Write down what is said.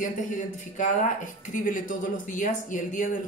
Sientes identificada, escríbele todos los días y el día del